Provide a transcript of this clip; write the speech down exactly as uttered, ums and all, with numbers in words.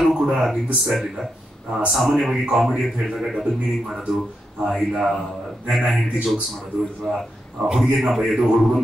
ಕೂಡ ನಿಂದಿಸ್ತಾ ಇರ್ಲಿಲ್ಲ. ಆ, ಸಾಮಾನ್ಯವಾಗಿ ಕಾಮಿಡಿ ಅಂತ ಹೇಳಿದಾಗ ಡಬಲ್ ಮೀನಿಂಗ್ ಮಾಡೋದು, ಆ, ಇಲ್ಲ ಗಂಡ ಹೆಂಡತಿ ಜೋಕ್ಸ್ ಮಾಡೋದು, ಅಥವಾ ಹುಡುಗಿರ್ನ ಬೈಯೋದು, ಹುಡುಗನ್.